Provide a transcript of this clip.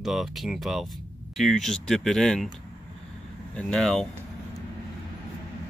The king valve. Here you just dip it in, and now